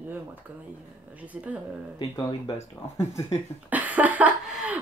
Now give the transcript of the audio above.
Moi de conneries, je sais pas. T'es une connerie de base, toi.